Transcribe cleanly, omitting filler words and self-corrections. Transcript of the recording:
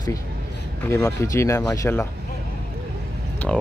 ये मक्खी चीन है माशाल्लाह।